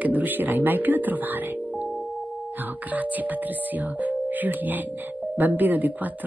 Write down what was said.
Che non riuscirai mai più a trovare. Oh, grazie Patricio Julien, bambino di 4